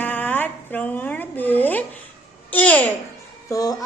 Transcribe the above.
4, 3, 2, 1. તો.